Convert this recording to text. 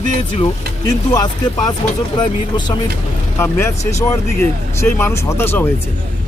দিয়েছিল, কিন্তু আজকে 5 বছর প্রায় মিহির গোস্বামীর মেয়াদ শেষ হওয়ার দিকে সেই মানুষ হতাশা হয়েছে।